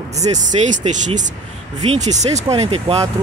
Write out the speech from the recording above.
16TX, 2644.